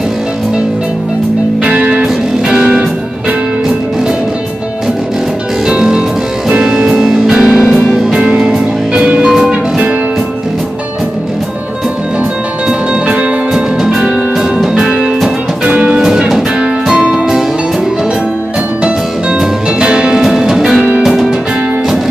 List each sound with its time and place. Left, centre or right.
1.6 s music: right
5.7 s music: centre
12.6 s music: right
14.9 s music: right
19.8 s music: centre
20.2 s music: centre